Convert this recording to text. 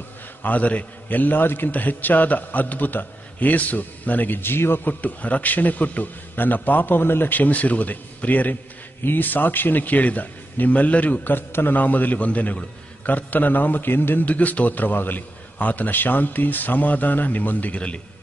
ಆದರೆ ಎಲ್ಲದಕ್ಕಿಂತ ಹೆಚ್ಚಾದ ಅದ್ಭುತ, ಯೇಸು ನನಗೆ ಜೀವ ಕೊಟ್ಟು ರಕ್ಷಣೆ ಕೊಟ್ಟು ನನ್ನ ಪಾಪವನ್ನೆಲ್ಲ ಕ್ಷಮಿಸಿರುವುದೇ. ಪ್ರಿಯರೇ, ಈ ಸಾಕ್ಷಿಯನ್ನು ಕೇಳಿದ ನಿಮ್ಮೆಲ್ಲರಿಗೂ ಕರ್ತನ ನಾಮದಲ್ಲಿ ವಂದನೆಗಳು. ಕರ್ತನ ನಾಮಕ್ಕೆ ಎಂದೆಂದಿಗೂ ಸ್ತೋತ್ರವಾಗಲಿ. ಆತನ ಶಾಂತಿ ಸಮಾಧಾನ ನಿಮ್ಮೊಂದಿಗಿರಲಿ.